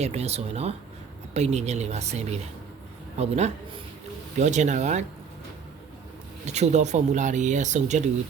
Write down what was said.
အတွင်းဆိုရင်တော့အပိတ်နေ့ညနေမှာဆင်းပေးတယ်ဟုတ်ပြီနော်ပြောချင်တာကတချို့သော formula တွေရဲ့စုံချက်တွေကို။